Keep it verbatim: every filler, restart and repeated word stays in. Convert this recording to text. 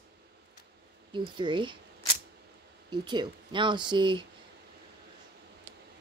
U three, U two. Now let's see.